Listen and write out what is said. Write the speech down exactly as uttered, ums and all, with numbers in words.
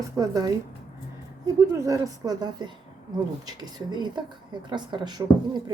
Складаю. І буду зараз складати голубчики сюди. І так якраз хорошо. І не.